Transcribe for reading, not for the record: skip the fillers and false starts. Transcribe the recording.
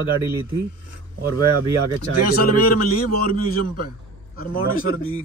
गाड़ी ली थी और वह अभी आके चाय जैसलमेर में ली वॉर म्यूजियम पे और मोड़ेसर दी।